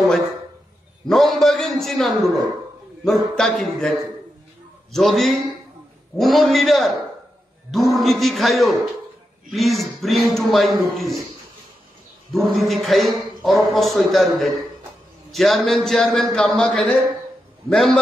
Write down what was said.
Nong bagin chini andolon. Norok ta kiri dai. Jodi kuno leader durniti khayo, please bring to my notice. Durniti khai oro prosroi ta ridai. Chairman, chairman kamma khainai, member.